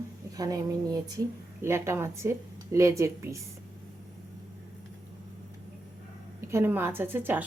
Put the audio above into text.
এখানে আমি নিয়েছি ল্যাটা মাছের লেজের পিস। এখানে মাছ আছে।